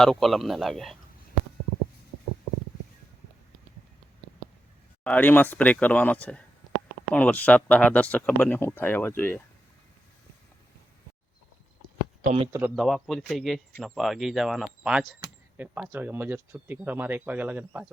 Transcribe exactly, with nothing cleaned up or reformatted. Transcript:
સારું કોલમને લાગે. વાડીમાં સ્પ્રે કરવાનો છે, પણ વરસાદ બહાદર છે, ખબર નહીં શું થાય, હવે જોઈએ. તો મિત્રો, દવા પૂરી થઈ ગઈ ને વાગી જવાના પાંચ. એક પાંચ વાગે મજૂર છુટ્ટી કરે, મારે એક વાગે લાગે ને પાંચ.